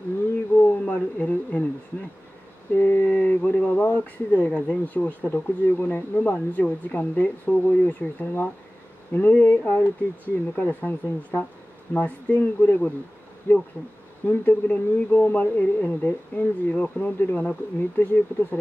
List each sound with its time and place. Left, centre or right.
0.6 s speech: left
2.7 s speech: left